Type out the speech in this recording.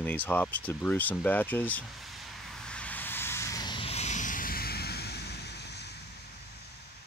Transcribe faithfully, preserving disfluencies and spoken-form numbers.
These hops to brew some batches.